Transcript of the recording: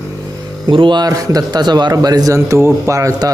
गुरुवार दत्ताचा वार बरेच जण तो पाळतात.